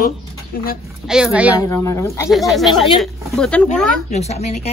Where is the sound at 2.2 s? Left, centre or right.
Centre.